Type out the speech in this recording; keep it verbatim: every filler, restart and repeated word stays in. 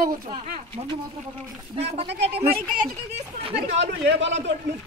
మందు మాత్రం పక్కన పెట్టి. పక్కకెట్టి మరి ఇంకా ఎందుకు తీసుకున్నారు? ఇన్నాళ్ళు ఏ బలంతో?